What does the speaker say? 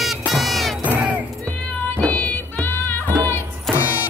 Für die Wahrheit!